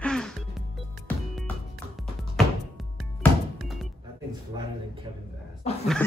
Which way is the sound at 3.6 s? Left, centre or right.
Centre.